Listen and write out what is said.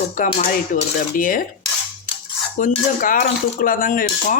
தொக்கா மாறிட்டு வருது. அப்படியே கொஞ்சம் காரம் தூக்கலாக தாங்க இருக்கும்.